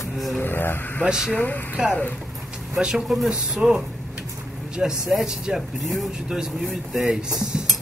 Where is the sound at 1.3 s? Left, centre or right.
Left.